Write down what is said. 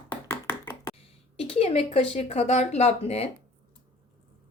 2 yemek kaşığı kadar labne.